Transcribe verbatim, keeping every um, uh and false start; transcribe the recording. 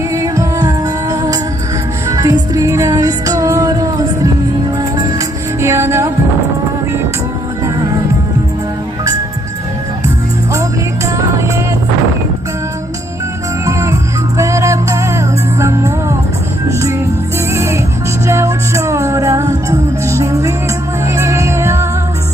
Ти стріляй скоро стріла, я набої подавала. Облітає цвіт калини, перепел замок в житті, ще учора тут жили ми. А